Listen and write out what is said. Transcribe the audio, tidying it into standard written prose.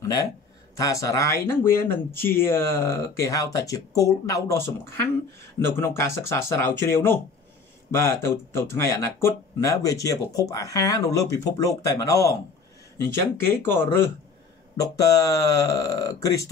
ណា ថាសារាយហ្នឹងវានឹងជាគេហៅថាជាគោលដៅដ៏សំខាន់នៅក្នុងការសិក្សាស្រាវជ្រាវនោះ បាទ ទៅថ្ងៃអនាគតណា វាជាប្រភពអាហារនៅលើពិភពលោកតែម្ដង។ អញ្ចឹងគេក៏រើសដុកទ័រគ្រីស្។